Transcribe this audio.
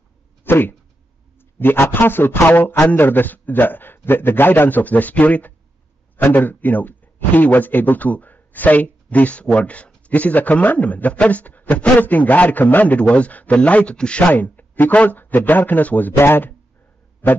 3. The Apostle Paul, under the guidance of the Spirit, he was able to say these words. This is a commandment. The first thing God commanded was the light to shine, because the darkness was bad. But